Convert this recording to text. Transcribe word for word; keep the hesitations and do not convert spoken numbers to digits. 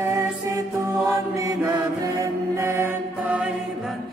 Tuon minä menneen päivän.